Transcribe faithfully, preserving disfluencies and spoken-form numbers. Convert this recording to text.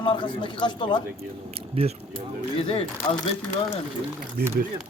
Arkasındaki kaç dolar? Bir. İyi değil. Az beş milyon vermiş. Bir bir.